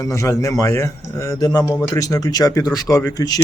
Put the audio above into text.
На жаль, немає динамометричного ключа, підрожкові ключі.